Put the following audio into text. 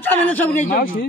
ସେମାନେ ସବୁ ନେଇଛନ୍ତି।